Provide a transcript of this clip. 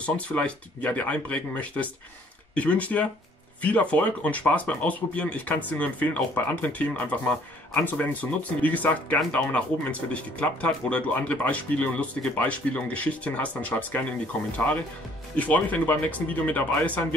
Sonst vielleicht ja dir einprägen möchtest. Ich wünsche dir viel Erfolg und Spaß beim Ausprobieren. Ich kann es dir nur empfehlen, auch bei anderen Themen einfach mal anzuwenden, zu nutzen. Wie gesagt, gern Daumen nach oben, wenn es für dich geklappt hat oder du andere Beispiele und lustige Beispiele und Geschichtchen hast, dann schreib es gerne in die Kommentare. Ich freue mich, wenn du beim nächsten Video mit dabei sein wirst.